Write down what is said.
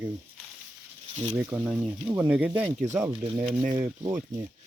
І виконані. Ну, вони ріденькі завжди, не плотні.